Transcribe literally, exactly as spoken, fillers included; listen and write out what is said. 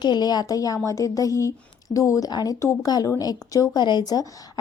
केले. आता यामध्ये दही, दूध आणि तूप घालून एकजीव करायचं.